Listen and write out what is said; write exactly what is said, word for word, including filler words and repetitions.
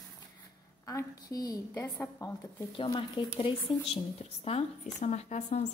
Aqui, dessa ponta até aqui, eu marquei três centímetros, tá? Fiz essa marcaçãozinha.